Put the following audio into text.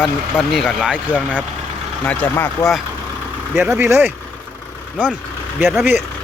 บ้านนี้ก็หลายเครื่องนะครับ น่าจะมากกว่า เบียดมาพี่เลย นนท์เบียดมาพี่